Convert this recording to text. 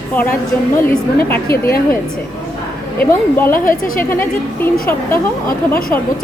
করার জন্য লিসবনে পাঠিয়ে দেওয়া হয়েছে এবং বলা হয়েছে সেখানে যে 3 সপ্তাহ অথবা সর্বোচ্চ।